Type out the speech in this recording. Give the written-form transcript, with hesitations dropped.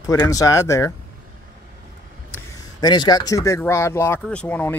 Put inside there. Then he's got two big rod lockers, one on